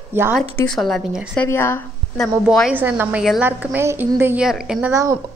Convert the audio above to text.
யார்கிட்டையும் சொல்லாதீங்க, சரியா? நம்ம பாய்ஸ் அண்ட் நம்ம எல்லாருக்குமே இந்த இயர் என்ன தான்.